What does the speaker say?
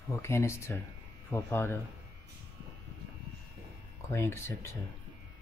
Full canister, full powder, coin acceptor.